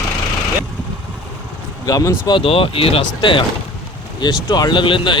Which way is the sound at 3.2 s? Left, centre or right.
Left.